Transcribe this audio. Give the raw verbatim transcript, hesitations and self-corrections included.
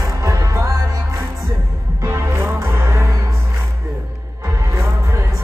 That nobody could take your place, yeah, your place.